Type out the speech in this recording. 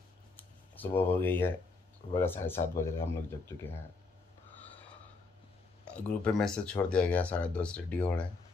सुबह हो गई है, सुबह का 7:30 बज रहे हैं, हम लोग जग चुके हैं। ग्रुप पे मैसेज छोड़ दिया गया, सारे दोस्त रेडी हो रहे हैं।